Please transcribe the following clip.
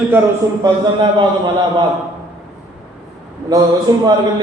ரசூல் ஃபஸ்தல்னா பாதும் அலா பாத். ரசூல்மார்கள்.